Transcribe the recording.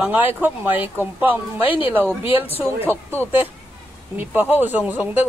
A ngai khawp mai, compound mai ni lo bial chhung thawk tute mipa ho zawng zawng deuh.